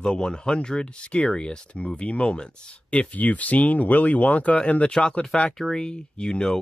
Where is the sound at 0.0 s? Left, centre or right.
Left.